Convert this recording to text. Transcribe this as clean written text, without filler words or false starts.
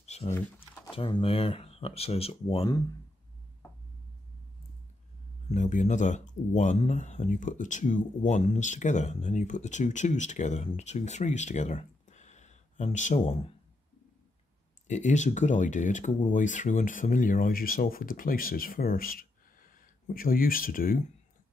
So down there that says 1, and there'll be another 1, and you put the two ones together, and then you put the two twos together, and the 2 threes together, and so on. It is a good idea to go all the way through and familiarise yourself with the places first, which I used to do.